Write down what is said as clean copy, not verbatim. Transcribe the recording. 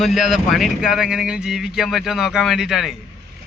ഇല്ലാതെ പണിയെടുക്കാതെ എങ്ങനെയെങ്കിലും ജീവിക്കാൻ പറ്റുമോ നോക്കാൻ വേണ്ടിയിട്ടാണ്.